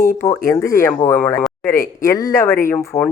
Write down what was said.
ഇപ്പോൾ എന്ത് ചെയ്യാൻ പോവുക മോളെ? ഇവരെ എല്ലാവരെയും ഫോൺ.